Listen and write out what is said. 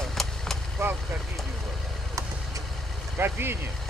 Спал в кабине у вас. В кабине.